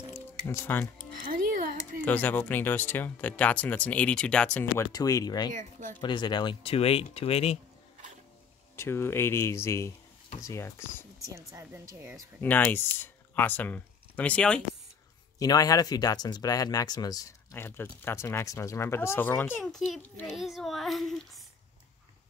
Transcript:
That's fine. How do you open Those have opening doors too? The Datsun, that's an 82 Datsun, what, 280, right? Here, look. What is it, Ellie? 28, 280? 280Z. ZX. You can see inside the interior is pretty nice. Awesome. Let me see, Ellie. You know, I had a few Datsuns, but I had Maximas. I had the Datsun Maximas. Remember the silver ones? I can keep these ones.